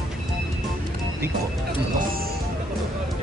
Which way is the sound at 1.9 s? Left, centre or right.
Right.